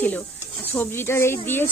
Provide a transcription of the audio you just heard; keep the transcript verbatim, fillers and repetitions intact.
ছিল। সবজিটা এই দিয়ে।